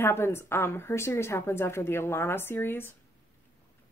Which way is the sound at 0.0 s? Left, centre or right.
Left.